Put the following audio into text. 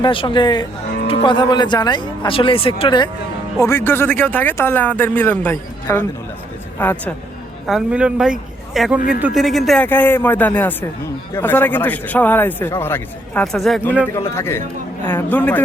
ভাইয়ের সঙ্গে একটু কথা বলে জানাই, আসলে এই সেক্টরে অভিজ্ঞ যদি কেউ থাকে তাহলে আমাদের মিলন ভাই। কারণ আচ্ছা, কারণ মিলন ভাই এখন কিন্তু তিনি কিন্তু একাই এই ময়দানে আছে, তাছাড়া কিন্তু সব হারাইছে। সব হারা গেছে। আচ্ছা, যাই হোক, মিলন দুর্নীতি করলে থাকে। হ্যাঁ, দুর্নীতি।